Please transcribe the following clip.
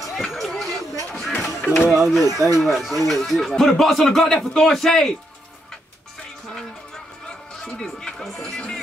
No, I'm just thinking about so much shit. Put a box on the guard that for throwing shade. She do the fuck out.